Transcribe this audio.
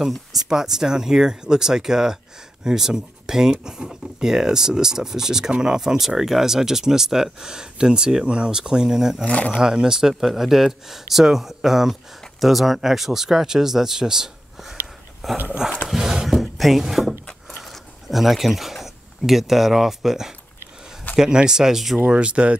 Some spots down here. It looks like maybe some paint. Yeah, so this stuff is just coming off. I'm sorry, guys. I just missed that. Didn't see it when I was cleaning it. I don't know how I missed it, but I did. So those aren't actual scratches. That's just paint. And I can get that off, but got nice sized drawers. The